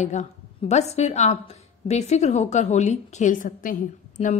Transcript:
बस फिर आप बेफिक्र होकर होली खेल सकते हैं।